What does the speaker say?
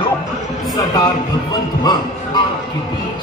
सरदार भगवंत मान आपके बीच।